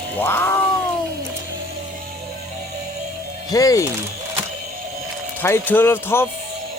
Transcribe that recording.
ว้าว เฮ้ย ไทรเซราทอปส์